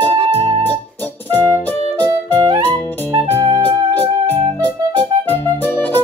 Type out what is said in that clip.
(no speech)